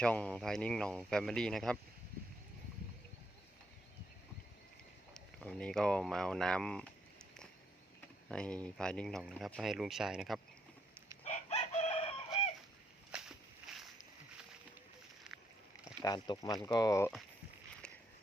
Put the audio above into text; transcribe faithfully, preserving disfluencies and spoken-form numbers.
ช่องพายนิ่งหน่องแฟมิลี่นะครับ วันนี้ก็มาเอาน้ำ ให้พายนิ่งหน่องนะครับ ให้ลุงชายนะครับ อาการตกมันก็